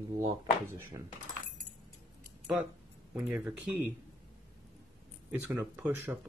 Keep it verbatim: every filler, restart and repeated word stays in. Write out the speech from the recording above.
Locked position. But when you have your key, it's gonna push up.